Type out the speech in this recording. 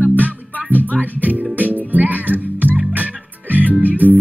I finally found somebody that could make me laugh. You.